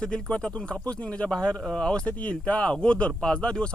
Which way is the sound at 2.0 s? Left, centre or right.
Left.